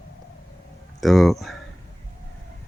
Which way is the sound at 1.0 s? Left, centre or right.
Centre.